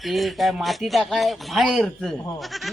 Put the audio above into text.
ते काय माती टाकाय बाहेरच. हो.